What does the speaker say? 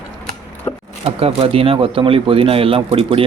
அக்கா பார்த்தீங்கன்னா கொத்தமல்லி புதினா எல்லாம் பொடி பொடியாக.